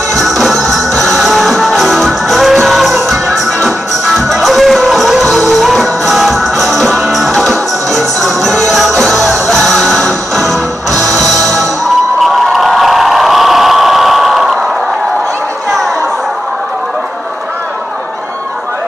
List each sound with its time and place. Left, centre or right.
0.1 s music: centre
10.9 s music: right
12.2 s a sound: centre